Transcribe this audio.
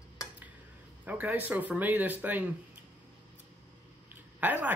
Okay, so for me, this thing has like